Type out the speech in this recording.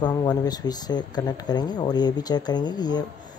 हम one way switch से connect करेंगे और ये भी चेक करेंगे कि ये।